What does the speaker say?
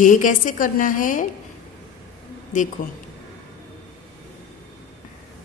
ये कैसे करना है देखो।